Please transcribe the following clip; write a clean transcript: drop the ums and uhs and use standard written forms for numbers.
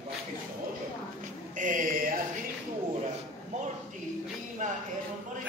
Qualche socio, e addirittura molti prima non volevano.